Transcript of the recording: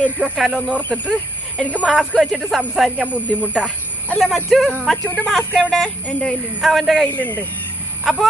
കയറ്റി വെക്കാലോ എന്ന് ഓർത്തിട്ട് എനിക്ക് മാസ്ക് വെച്ചിട്ട് സംസാരിക്കാൻ ബുദ്ധിമുട്ടാ. അല്ലേ മച്ചു? മച്ചുവിന്റെ മാസ്ക് എവിടെ? അവന്റെ കയ്യിലുണ്ട്. അപ്പോ.